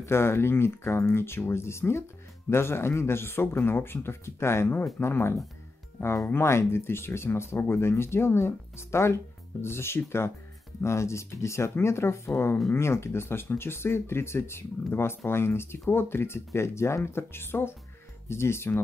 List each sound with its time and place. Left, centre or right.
0.0 s speech: left